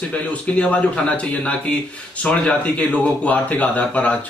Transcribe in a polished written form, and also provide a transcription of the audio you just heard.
पहले उसके लिए आवाज उठाना चाहिए, ना कि स्वर्ण जाति के लोगों को आर्थिक आधार पर आज।